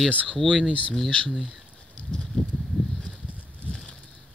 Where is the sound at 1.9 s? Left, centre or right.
Left.